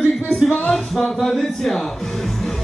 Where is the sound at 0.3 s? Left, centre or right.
Left.